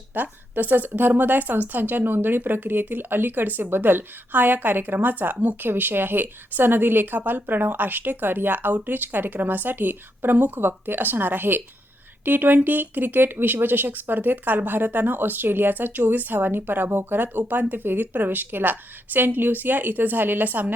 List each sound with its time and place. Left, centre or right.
0.1 s speech: right